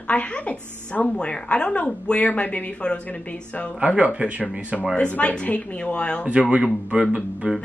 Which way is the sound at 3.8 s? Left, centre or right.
Right.